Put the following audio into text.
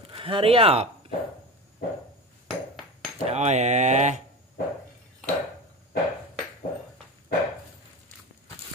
Hurry up. Oh yeah.